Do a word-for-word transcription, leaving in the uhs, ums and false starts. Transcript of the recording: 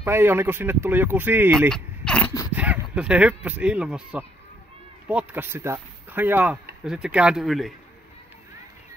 Peijo, niin kun sinne tuli joku siili. Se hyppäsi ilmassa, potkas sitä, jaa, ja sitten se kääntyi yli.